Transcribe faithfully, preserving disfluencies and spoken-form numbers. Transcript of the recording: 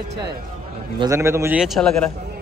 अच्छा है। वजन में तो मुझे ये अच्छा लग रहा है।